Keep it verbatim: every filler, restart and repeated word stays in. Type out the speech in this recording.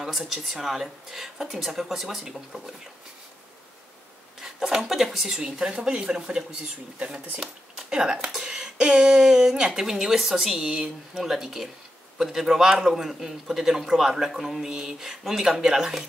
Cosa eccezionale. Infatti mi sa che quasi quasi ricompro quello. Devo fare un po' di acquisti su internet, ho voglia di fare un po' di acquisti su internet, sì. E vabbè. E niente, quindi questo sì, nulla di che. Potete provarlo come potete non provarlo, ecco, non vi, non vi cambierà la vita.